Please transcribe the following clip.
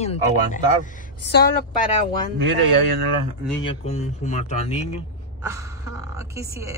Aguantar. Solo para aguantar. Mire, ya viene la niña con su mataniño. Ajá, quisiera.